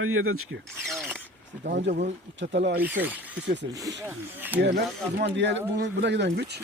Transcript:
Aynı yerden çıkıyor. Daha önce bunu çatalı ayırsaydı, keseseymiş. Diğerler, o zaman diğer buna giden güç.